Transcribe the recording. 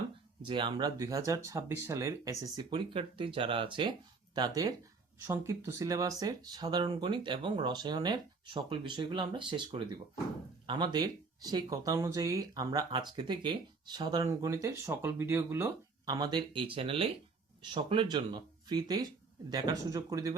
যে আমরা 2026 সালের এসএসসি পরীক্ষার্থী যারা আছে তাদের সংক্ষিপ্ত সিলেবাসের সাধারণ গণিত এবং রসায়নের সকল বিষয়গুলো আমরা শেষ করে দিব। আমাদের সেই কথা অনুযায়ী আমরা আজকে থেকে সাধারণ গণিতের সকল ভিডিওগুলো আমাদের এই চ্যানেলে সকলের জন্য ফ্রিতে দেখার সুযোগ করে দিব।